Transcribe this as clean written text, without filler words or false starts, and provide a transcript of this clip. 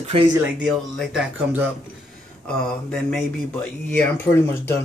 Crazy like deal like that comes up, then maybe. But yeah, I'm pretty much done.